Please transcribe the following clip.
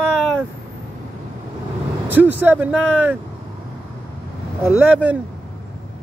279 11.